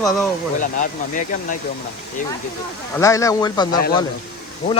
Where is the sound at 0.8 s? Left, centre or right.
Left.